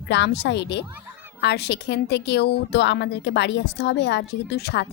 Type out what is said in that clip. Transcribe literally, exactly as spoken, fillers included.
গ্রাম সাইডে, আর সেখান থেকেও তো আমাদেরকে বাড়ি আসতে হবে। আর যেহেতু সাথে।